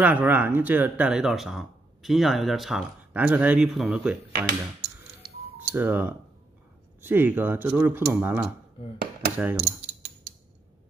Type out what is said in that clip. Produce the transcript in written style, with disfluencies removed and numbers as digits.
啥说啥，你这带了一道伤，品相有点差了，但是它也比普通的贵，放一边。这都是普通版了。咱摘一个吧。